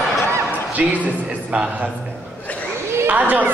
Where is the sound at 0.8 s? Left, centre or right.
Centre.